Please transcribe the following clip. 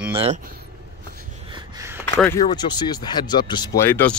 There. Right here, what you'll see is the heads-up display. It does